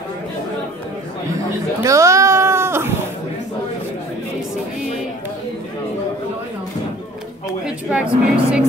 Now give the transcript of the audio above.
No! CCE. Pitch Black Spear 6.